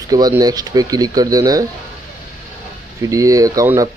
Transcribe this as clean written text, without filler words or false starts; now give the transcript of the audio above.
उसके बाद नेक्स्ट पे क्लिक कर देना है। फिर ये अकाउंट।